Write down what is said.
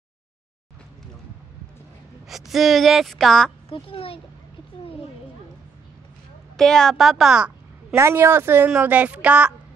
普通ですか？靴脱いで、靴脱いで。ではパパ、何をするのですか？